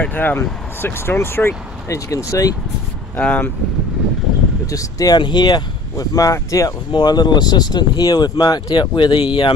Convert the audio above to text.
At 6 John Street, as you can see, we're just down here. We've marked out with my little assistant here, we've marked out where the